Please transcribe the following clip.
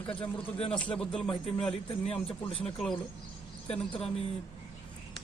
बालकाच्या मृतदेह नसल्याबद्दल माहिती मिळाली. त्यांनी आमच्या पोलीस स्टेशनला कळवलं. त्यानंतर आम्ही.